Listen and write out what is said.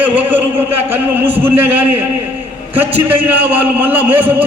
ఒక్కరు కూడా కన్ను మూసుకున్నా గానీ ఖచ్చితంగా వాళ్ళు మళ్ళా మోసం.